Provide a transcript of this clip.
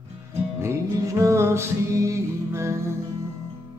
Nižno si me.